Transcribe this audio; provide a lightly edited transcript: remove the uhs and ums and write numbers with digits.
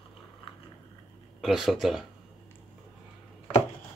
Красота.